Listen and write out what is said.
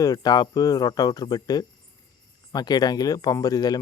Top, rotavator bed, மக்கை டேங்கில், bumper இதெல்லாம்.